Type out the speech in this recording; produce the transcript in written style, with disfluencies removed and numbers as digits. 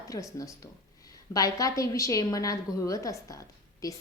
रस नसतो. बायका ते विषय मनात घोळवत असतात. ते.